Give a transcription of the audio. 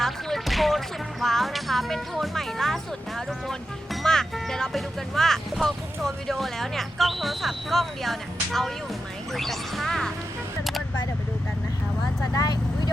คือโทนสุดว้าวนะคะ เป็นโทนใหม่ล่าสุดนะคะทุกคน มาเดี๋ยวเราไปดูกันว่าพอคุมโทนวิดีโอแล้วเนี่ยกล้องโทรศัพท์กล้องเดียวเนี่ยเอาอยู่ไหมดูกันค่ะทุกคนไปเดี๋ยวไปดูกันนะคะ ว่าจะได้วิดี